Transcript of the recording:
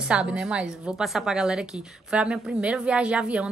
Sabe, né? Mas vou passar pra galera aqui. Foi a minha primeira viagem de avião.